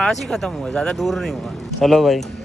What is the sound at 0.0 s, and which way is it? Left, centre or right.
A man's voice, centre.